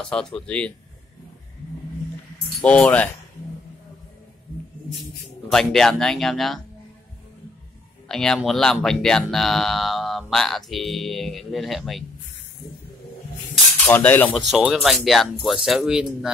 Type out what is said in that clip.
So thụt zin. Bô này, vành đèn nha anh em nhá. Anh em muốn làm vành đèn mạ thì liên hệ mình. Còn đây là một số cái vành đèn của xe Win.